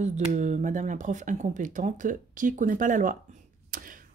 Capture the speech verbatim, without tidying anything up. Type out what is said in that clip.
De madame la prof incompétente qui connaît pas la loi.